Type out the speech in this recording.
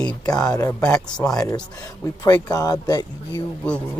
God, or backsliders. We pray, God, that you will